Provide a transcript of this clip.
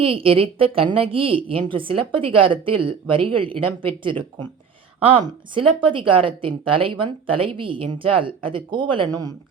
எரித்த கண்ணகி என்று சிலப்பதிகாரத்தில் வரிகள் இடம்பெற்றிருக்கும். ஆம், சிலப்பதிகாரத்தின் தலைவன் தலைவி என்றால் அது கோவலனும்.